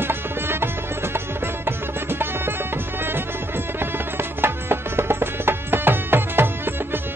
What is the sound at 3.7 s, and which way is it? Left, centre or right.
Music, right.